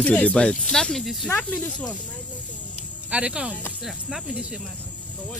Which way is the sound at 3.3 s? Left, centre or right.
Right.